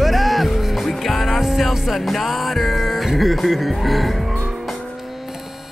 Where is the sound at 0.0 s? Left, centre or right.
Centre.